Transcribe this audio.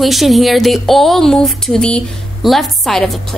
Here, they all move to the left side of the plate.